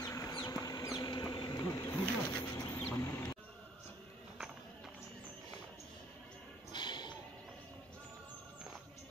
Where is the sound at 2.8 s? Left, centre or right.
Left.